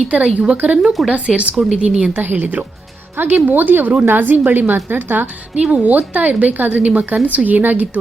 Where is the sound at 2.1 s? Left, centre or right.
Right.